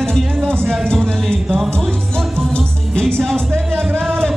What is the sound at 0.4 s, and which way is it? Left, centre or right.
Music, right.